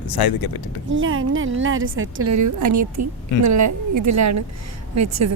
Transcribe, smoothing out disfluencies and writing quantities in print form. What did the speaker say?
സായിദക്കെ പറ്റിയിട്ട്? ഇല്ല, എന്നെ എല്ലാവരും സെറ്റിലൊരു അനിയത്തി എന്നുള്ള ഇതിലാണ് വെച്ചത്.